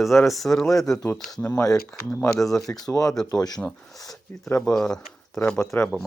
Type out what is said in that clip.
Зараз сверлити тут, нема де зафіксувати точно. І треба.